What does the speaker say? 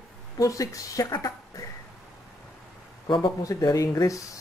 Musik Shakatak, kelompok musik dari Inggris.